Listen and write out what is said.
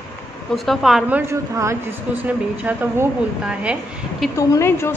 उसका फार्मर जो था जिसको उसने बेचा था वो बोलता है कि तुमने जो